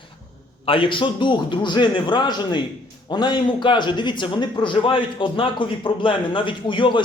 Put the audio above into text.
А якщо дух дружини вражений, вона йому каже, дивіться, вони проживають однакові проблеми. Навіть у Йова.